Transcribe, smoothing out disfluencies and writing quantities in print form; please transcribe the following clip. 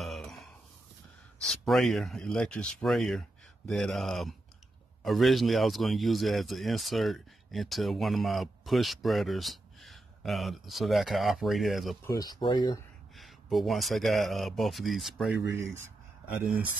sprayer, electric sprayer, that originally I was going to use it as an insert into one of my push spreaders so that I could operate it as a push sprayer. But once I got both of these spray rigs, I didn't